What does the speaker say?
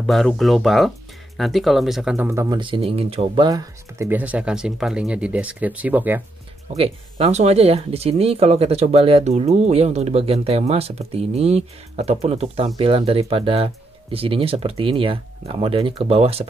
Baru global. Nanti kalau misalkan teman-teman di sini ingin coba, seperti biasa saya akan simpan linknya di deskripsi box ya. Oke, langsung aja ya. Di sini kalau kita coba lihat dulu ya untuk di bagian tema seperti ini, ataupun untuk tampilan daripada di sininya seperti ini ya. Nah, modelnya ke bawah seperti